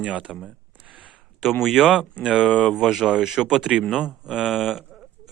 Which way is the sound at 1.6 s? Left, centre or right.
Centre.